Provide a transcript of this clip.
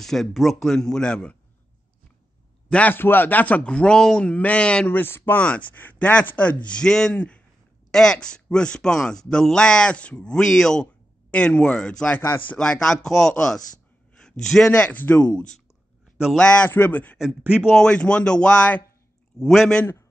Said Brooklyn, whatever. That's a grown man response. That's a Gen X response. The last real N-words, like I call us. Gen X dudes. The last real, and people always wonder why women